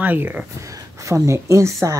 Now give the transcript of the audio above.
From the inside.